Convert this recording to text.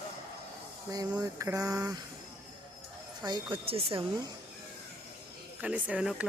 మేము ఇక్కడ 5కి వచ్చేసాము, కానీ 7 o'clock.